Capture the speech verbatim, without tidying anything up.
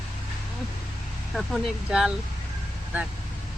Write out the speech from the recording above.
অনেক জাল। রাখ।